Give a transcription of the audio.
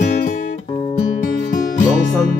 Long Sunday.